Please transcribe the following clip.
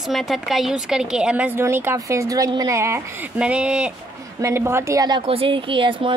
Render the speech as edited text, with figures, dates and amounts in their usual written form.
इस मेथड का यूज़ करके MS Dhoni का फेस ड्राइंग बनाया है। मैंने बहुत ही ज़्यादा कोशिश की है स्मॉल।